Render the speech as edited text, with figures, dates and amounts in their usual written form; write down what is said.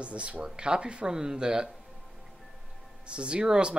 Does this work? Copy from that. So 0 is my